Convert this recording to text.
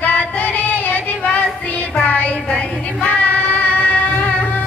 तोरे आदिवासी भाई बहन माँ।